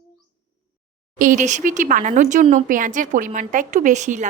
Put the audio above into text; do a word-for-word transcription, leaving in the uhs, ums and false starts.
এই রেসিপিটি বানানোর জন্য পেঁয়াজের পরিমাণটা একটু বেশিই লাগে।